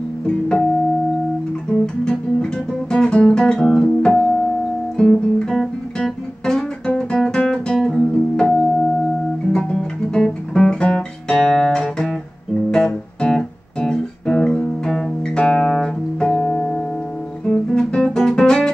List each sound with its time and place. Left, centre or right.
0.3 s music: centre
1.7 s music: centre
4.9 s guitar: centre
7.3 s music: centre
16.3 s music: left
17.5 s guitar: centre